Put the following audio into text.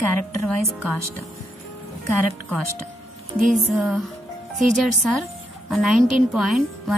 Character wise cost, character cost. These CZs are 19.1.